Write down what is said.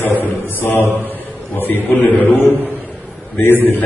وفي الاقتصاد وفي كل العلوم بإذن الله.